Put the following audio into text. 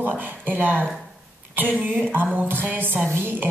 Elle a tenu à montrer sa vie.